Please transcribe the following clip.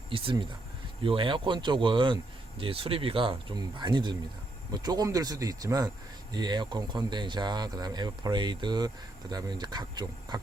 있습니다. 이 에어컨 쪽은 이제 수리비가 좀 많이 듭니다. 뭐 조금 들 수도 있지만 이 에어컨 컨덴서, 그 다음에 evaporator, 그 다음에 이제 각종.